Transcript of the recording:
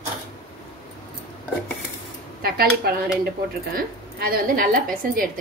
தக்காளி பழம் 2 போட்டிருக்கேன். அதை வந்து நல்லா பிசைஞ்சு எடுத்து.